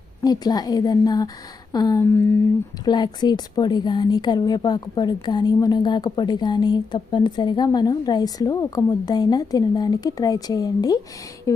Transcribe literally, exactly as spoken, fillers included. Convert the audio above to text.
ఇట్లా ఏదన్నా flax seeds పొడి కానీ, కరివేపాకు పొడి కానీ, మునగాకు పొడి కానీ తప్పనిసరిగా మనం రైస్లో ఒక ముద్దైనా తినడానికి ట్రై చేయండి.